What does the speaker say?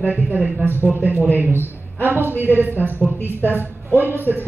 Democrática del Transporte Morelos. Ambos líderes transportistas hoy nos